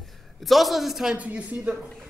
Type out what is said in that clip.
It's also at this time too, you see the.